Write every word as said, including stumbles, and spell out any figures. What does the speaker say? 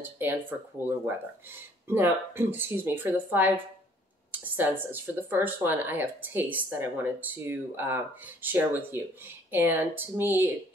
and for cooler weather. Now, excuse me, for the five senses, for the first one, I have taste that I wanted to um, share with you. And to me,